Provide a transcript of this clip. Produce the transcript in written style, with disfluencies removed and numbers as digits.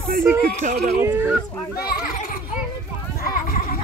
You could tell that one's breastfeeding.